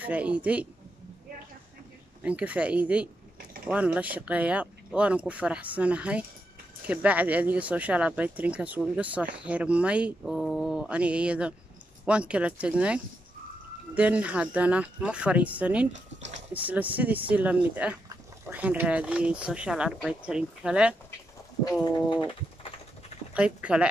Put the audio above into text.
Faa'iiday, aan ka faa'iiday, waana la shaqeeyaa, waana ku faraxsanahay. Kabacdi adiga Sozialarbeiterinnkaas wuu iga soo xirmay oo aniga iyada waan kala tagnay. Den haddana ma fariisanin, isla sidii si lamid ah waxaan raadiyey Sozialarbeiterin kale oo qeyb kale.